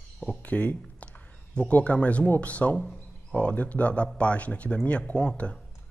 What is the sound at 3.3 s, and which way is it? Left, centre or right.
Speech, left.